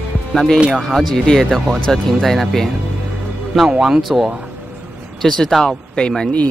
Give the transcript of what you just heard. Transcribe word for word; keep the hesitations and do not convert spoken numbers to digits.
那边有好几列的火车停在那边。那往左就是到北门驿。